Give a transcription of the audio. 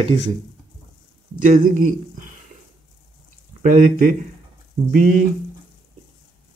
से। जैसे कि पहले देखते बी।